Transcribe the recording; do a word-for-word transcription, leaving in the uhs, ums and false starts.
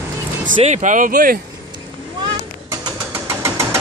See, probably.